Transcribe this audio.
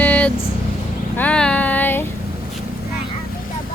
Hi!